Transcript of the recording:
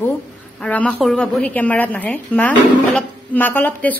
আৰু আমাৰ সৰু বাবু, সি কেমেৰাত নাহে। মাক অলপ টেষ্ট।